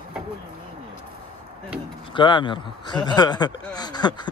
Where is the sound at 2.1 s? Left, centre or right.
Centre.